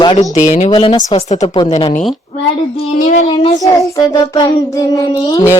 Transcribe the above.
వాడు దేని వలన స్వస్థత పొందెనని వాడు దేని వలన స్వస్థత పొందినని.